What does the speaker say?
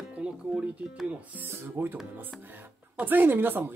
このクオリティっていうのはすごいと思いますね。ぜひね、皆さんも。